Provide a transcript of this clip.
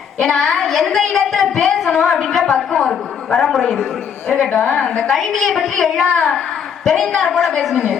ஏன்னா எந்த இடத்துல பேசணும் அப்படின்ற பக்குவம் இருக்கு, வரமுறை இருக்கு. இருக்கட்டும், அந்த கல்வியை பற்றி எல்லாம் தெரிந்தார் போல பேசுனீங்க.